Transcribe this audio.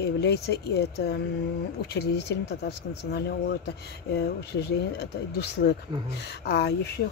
Является это учредителем татарского национального учреждения, это Дуслык. А еще